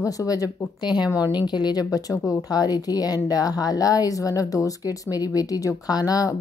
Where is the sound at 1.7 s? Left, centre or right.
Left.